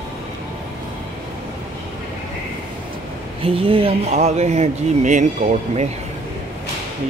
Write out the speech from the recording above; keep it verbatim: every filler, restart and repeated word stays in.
ये हम आ गए हैं जी मेन कोर्ट में।